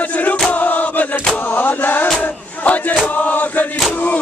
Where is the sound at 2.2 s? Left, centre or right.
Left.